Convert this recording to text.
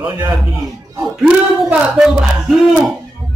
Ao vivo para todo o Brasil!